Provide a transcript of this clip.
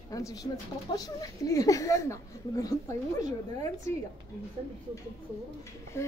انت باش ما تقلقوش من ال client ديالنا، ال grande taille موجود. انت.